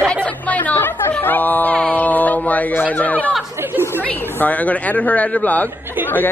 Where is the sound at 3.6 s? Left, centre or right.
Right.